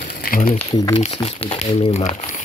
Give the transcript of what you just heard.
Mano, cheio desses que tem meio mato.